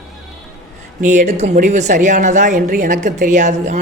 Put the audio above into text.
நீ எடுக்கும் முடிவு சரியானதா என்று எனக்கு தெரியாது.